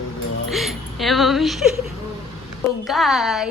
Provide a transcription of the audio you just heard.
હે મમ્મી? ગાય.